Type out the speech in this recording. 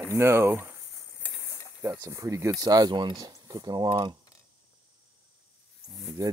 I know got some pretty good sized ones cooking along. These